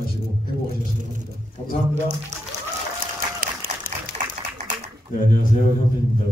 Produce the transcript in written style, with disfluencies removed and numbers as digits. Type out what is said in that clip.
하시고 행복하셨으면 합니다. 감사합니다. 네, 안녕하세요. 현빈입니다.